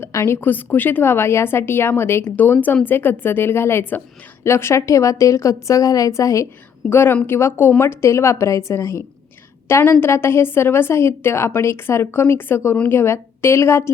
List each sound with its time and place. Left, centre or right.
0.3 s a woman's voice: left
2.3 s a woman's voice: left
6.9 s a woman's voice: left
9.6 s a woman's voice: left